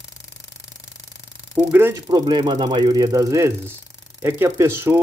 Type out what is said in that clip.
O grande problema na maioria das vezes é que a pessoa